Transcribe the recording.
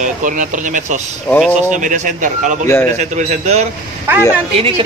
Koordinatornya medsos. Oh. Medsosnya Media Center. Kalau Bang Media Center, Media Center. Ini.